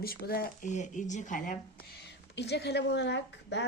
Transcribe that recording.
Bu da ince kalem. İnce kalem olarak ben